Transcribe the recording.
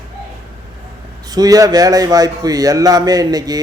சுய வேலைவாய்ப்பு எல்லாமே இன்றைக்கி.